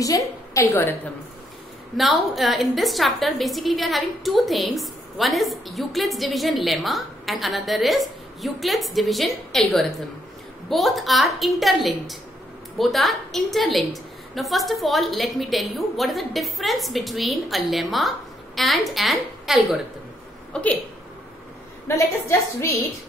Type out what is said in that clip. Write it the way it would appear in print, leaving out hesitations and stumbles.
Division algorithm. Now in this chapter basically we are having two things. One is Euclid's division lemma and another is Euclid's division algorithm. Both are interlinked. Both are interlinked. Now first of all, let me tell you what is the difference between a lemma and an algorithm. Okay. Now let us just read.